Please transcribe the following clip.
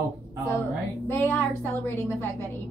Oh, all right. They are celebrating the fact that